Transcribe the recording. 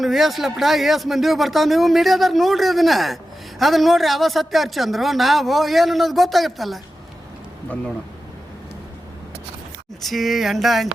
ಏಸ್ ಲಪಡ ಏಸ್ ಮಂದಿ ಬರ್ತಾವೆ. ನೀವು ಮೀಡಿಯಾದವ್ರು ನೋಡ್ರಿ ಅದನ್ನ ನೋಡ್ರಿ. ಅವ ಸತ್ಯ ಹರಿಶ್ಚಂದ್ರು ನಾವು ಏನು ಅನ್ನೋದು ಗೊತ್ತಾಗುತ್ತಲ್ಲ. ಬಂದೋಣ. ಹಂಚಿ ಎಂಡ.